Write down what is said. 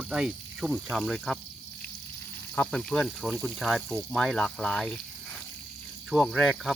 ให้ชุ่มฉ่ำเลยครับ ครับเพื่อนๆสวนคุณชายปลูกไม้หลากหลาย ช่วงแรกครับ